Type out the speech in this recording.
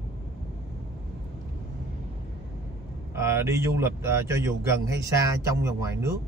Đi du lịch cho dù gần hay xa, trong và ngoài nước.